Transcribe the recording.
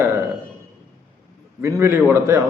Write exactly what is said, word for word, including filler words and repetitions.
விண்வெளி ஓடத்தை.